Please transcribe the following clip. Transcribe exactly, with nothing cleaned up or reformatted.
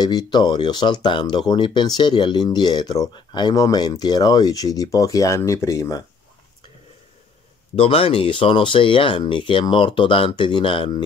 Vittorio, saltando con i pensieri all'indietro ai momenti eroici di pochi anni prima. Domani sono sei anni che è morto Dante Di Nanni.